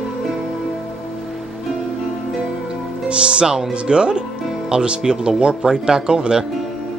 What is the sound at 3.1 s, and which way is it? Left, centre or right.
Speech, right.